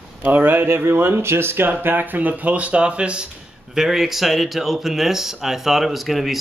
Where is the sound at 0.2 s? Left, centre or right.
Right.